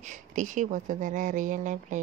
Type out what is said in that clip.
Rishi Vasudhara real life.